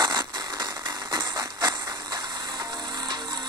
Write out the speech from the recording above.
(no speech)